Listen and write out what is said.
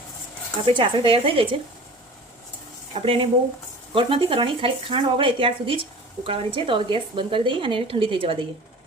આપણે ચાસણી તૈયાર થઈ ગઈ છે. આપણે એને બહુ ઘટ નથી કરવાની, ખાલી ખાંડ ઓગળે ત્યાર સુધી જ ઉકાળવાની છે. તો હવે ગેસ બંધ કરી દઈએ અને એને ઠંડી થઈ જવા દઈએ.